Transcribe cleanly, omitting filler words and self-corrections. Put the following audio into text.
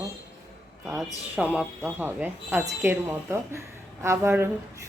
কাজ সমাপ্ত হবে আজকের মতো। আবারও।